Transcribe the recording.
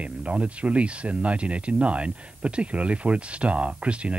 On its release in 1989, particularly for its star, Christina.